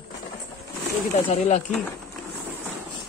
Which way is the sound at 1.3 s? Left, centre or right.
Left.